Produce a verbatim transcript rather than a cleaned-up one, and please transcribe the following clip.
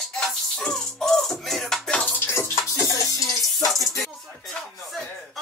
Ass shit. Ooh, made a bounce, bitch. She said she ain't sucking dick. I can't see no ass.